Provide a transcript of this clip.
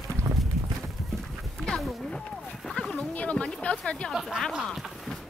你要弄我？哪个弄你了嘛？你不要钱底下钻嘛。